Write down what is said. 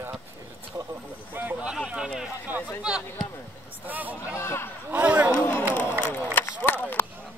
Panie sędzia, nie gramy.